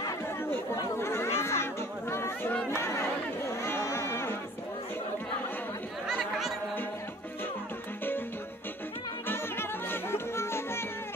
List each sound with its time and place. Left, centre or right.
0.5 s chatter: left
6.0 s chatter: centre
9.3 s music: left